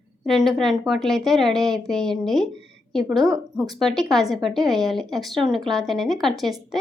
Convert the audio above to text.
రెండు ఫ్రంట్ పార్ట్లు అయితే రెడీ అయిపోయాయండి. ఇప్పుడు హుక్స్ పట్టి కాజా పట్టి వేయాలి. ఎక్స్ట్రా ఉన్న క్లాత్ అనేది కట్ చేస్తే.